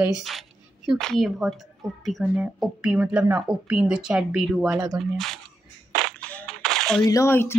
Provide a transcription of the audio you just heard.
Guys, क्योंकि ये बहुत ओपी गन है। ओपी मतलब ना OP in the chat Baidu वाला गन है। अइला।